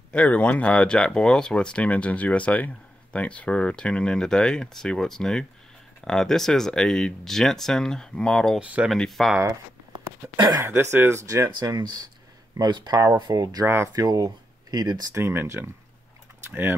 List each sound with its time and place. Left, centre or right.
0.1 s speech: centre
8.5 s speech: centre
8.9 s speech: centre
10.6 s speech: right
15.1 s speech: right